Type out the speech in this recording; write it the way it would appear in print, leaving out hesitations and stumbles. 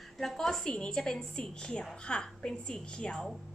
แล้วก็สีนี้จะเป็นสีเขียวค่ะ เป็นสีเขียว